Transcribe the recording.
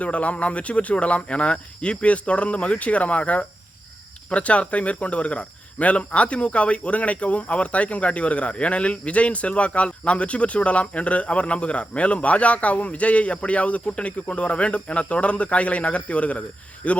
விடலாம், நாம் வெற்றி பெற்று விடலாம் என இபிஎஸ் தொடர்ந்து மகிழ்ச்சிகரமாக பிரச்சாரத்தை மேற்கொண்டு வருகிறார். மேலும் அதிமுகவை ஒருங்கிணைக்கவும் அவர் தயக்கம் காட்டி வருகிறார். ஏனெனில் விஜயின் செல்வாக்கால் நாம் வெற்றி பெற்று விடலாம் என்று அவர் நம்புகிறார். மேலும் பாஜகவும் விஜயை எப்படியாவது கூட்டணிக்கு கொண்டு வர வேண்டும் என தொடர்ந்து காய்களை நகர்த்தி வருகிறது. இது.